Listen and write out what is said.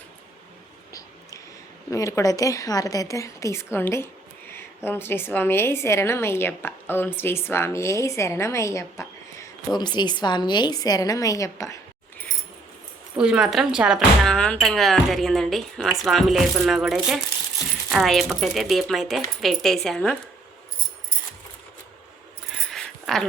మీరు కూడా అయితే హారతి అయితే తీసుకోండి. ఓం శ్రీ స్వామి అయి శరణమయ్యప్ప. ఓం శ్రీ స్వామి అయి శరణమయ్యప్ప. ఓం శ్రీ స్వామి అయి శరణమయ్యప్ప. పూజ మాత్రం చాలా ప్రశాంతంగా జరిగిందండి. మా స్వామి లేకున్నా కూడా అయితే ఆ అయ్యప్పకైతే దీపం అయితే పెట్టేశాను. అట్లా.